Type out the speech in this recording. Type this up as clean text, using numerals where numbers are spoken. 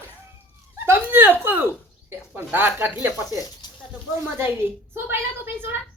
તમને કહ્યું. એ પણ દાંત કાઢી લે પછી. તો બહુ મજા આવી. શું બોલ્યો તું પિન્સુડા?